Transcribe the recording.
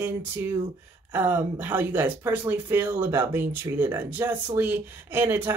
Into how you guys personally feel about being treated unjustly, and it